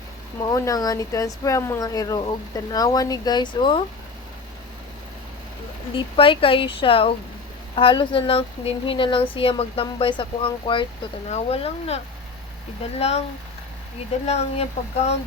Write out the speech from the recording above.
Mao na nga ni transfer ang mga iro og tan-awa ni guys oh. Lipay kayo siya og halos na lang dinhi na lang siya magtambay sa kuang kwarto. Tanawa lang na. Gidala ang iyang pagkaon.